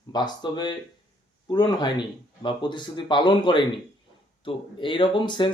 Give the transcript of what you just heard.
বাস্তবে পূরণ হয়নি বা প্রতিশ্রুতি পালন করেনি। তো এইরকম সেন্স।